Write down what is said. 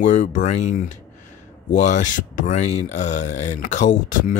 Word brain wash, brain and cult.